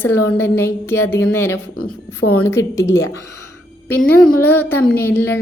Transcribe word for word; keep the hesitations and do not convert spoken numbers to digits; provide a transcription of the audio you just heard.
ഉള്ളതുകൊണ്ട് തന്നെ എനിക്ക് അധികം നേരം ഫോൺ കിട്ടില്ല. പിന്നെ നമ്മൾ തമ്പ്നെയിലിനുള്ള.